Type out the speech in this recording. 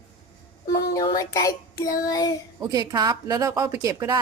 มันยังไม่ใจเลย โอเคครับ แล้วเราก็เอาไปเก็บก็ได้